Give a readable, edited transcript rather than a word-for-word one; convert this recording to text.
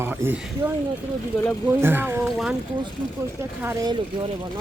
အေး။ ပြောရင်တော့သူတို့ဒီလိုလဲ going down one course two course တက်ထားတယ်လို့ပြောတယ်ပေါ့နော်။